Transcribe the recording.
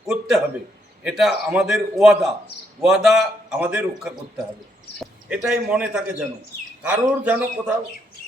করতে হবে। এটা আমাদের ওয়াদা, ওয়াদা আমাদের রক্ষা করতে হবে। এটাই মনে থাকে যেন, কারোর যেন কোথাও।